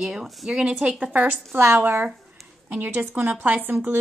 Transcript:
You're going to take the first flower and you're just going to apply some glue.